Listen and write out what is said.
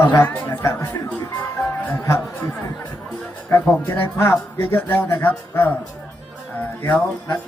รับนะครับ ก็คงจะได้ภาพเยอะๆแล้วนะครับ ก็ เดี๋ยวหลัง